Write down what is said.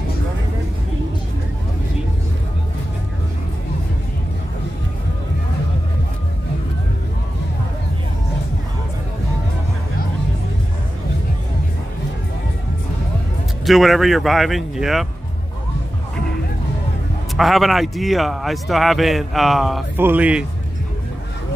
Do whatever you're vibing. Yep. I have an idea. I still haven't fully.